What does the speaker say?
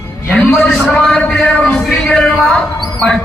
80%-ലേറെ മുസ്ലിങ്ങളുള്ള.